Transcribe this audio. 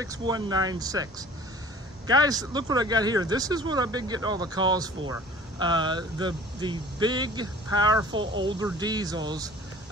6196. Guys, look what I got here. This is what I've been getting all the calls for. The big, powerful, older diesels.